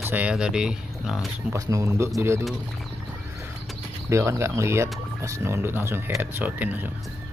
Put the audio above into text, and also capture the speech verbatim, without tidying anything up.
Saya tadi langsung pas nunduk tuh dia tuh, dia kan nggak ngeliat, pas nunduk langsung headshotin langsung.